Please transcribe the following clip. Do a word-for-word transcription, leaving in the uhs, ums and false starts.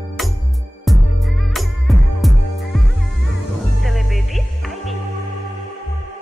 Celebrities I D.